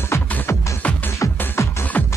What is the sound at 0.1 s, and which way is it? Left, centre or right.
Music, left.